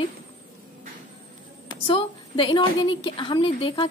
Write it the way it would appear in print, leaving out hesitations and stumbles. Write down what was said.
So the inorganic हमने देखा।